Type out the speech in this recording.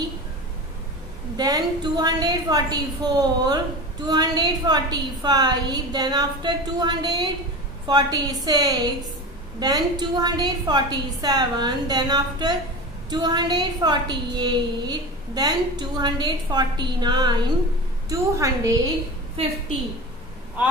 Then 244, 245, then after 246, then 247, then after 248, then 249, 250.